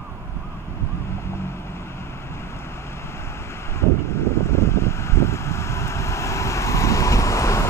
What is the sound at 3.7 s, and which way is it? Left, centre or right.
Vehicle, left.